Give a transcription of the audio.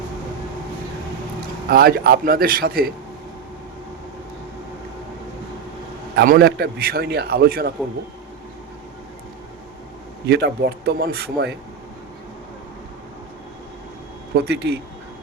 আজ আপনাদের সাথে এমন একটা বিষয় নিয়ে আলোচনা করব যেটা বর্তমান সময়ে প্রতিটি